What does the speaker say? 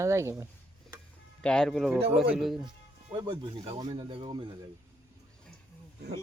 જાય કે ભાઈ ટાયર પેલો રોટલો થયેલો છે ને. ઓય બધું નીકળ, અમે ના જાવે, અમે ના જાવે.